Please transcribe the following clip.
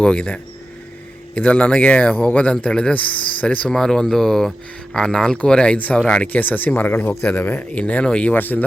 ಹೋಗಿದೆ. ಇದರಲ್ಲಿ ನನಗೆ ಹೋಗೋದಂತ ಹೇಳಿದರೆ ಸರಿಸುಮಾರು ಒಂದು 4,500-5,000 ಅಡಿಕೆ ಸಸಿ ಮರಗಳು ಹೋಗ್ತಾ ಇದ್ದಾವೆ. ಇನ್ನೇನು ಈ ವರ್ಷದಿಂದ.